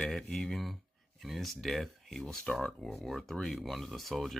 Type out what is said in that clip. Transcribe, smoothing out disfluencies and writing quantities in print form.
Even in his death, he will start World War III. One of the soldiers.